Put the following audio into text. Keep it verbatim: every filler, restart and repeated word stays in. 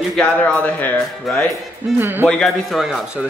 You gather all the hair, right? Mm-hmm. Well, you gotta be throwing up, so the